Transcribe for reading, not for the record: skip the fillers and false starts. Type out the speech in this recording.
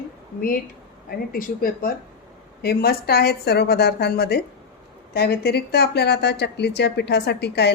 मीठ आणि tissue paper हे मस्ट आहेत सर्व पदार्थांमध्ये. त्या व्यतिरिक्त आपल्याला आता चकलीच्या पिठासाठी काय